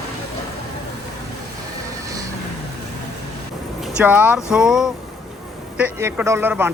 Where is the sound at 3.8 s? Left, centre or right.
Centre.